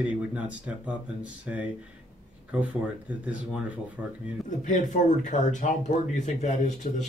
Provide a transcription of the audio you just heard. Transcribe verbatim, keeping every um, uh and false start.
Would not step up and say, go for it, this is wonderful for our community. The pay it forward cards, how important do you think that is to this?